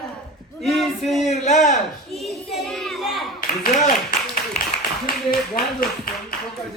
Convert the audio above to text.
İyi seyirler. İyi seyirler. Güzel. Şimdi değerli dostum çok.